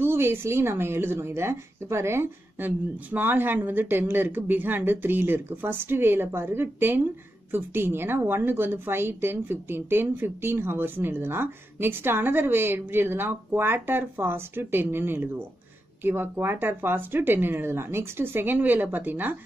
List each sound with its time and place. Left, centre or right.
0.0 s a woman's voice: right
3.1 s a woman's voice: right